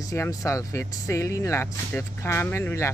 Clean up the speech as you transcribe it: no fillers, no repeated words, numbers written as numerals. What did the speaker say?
Magnesium sulfate, saline laxative, calm and relax.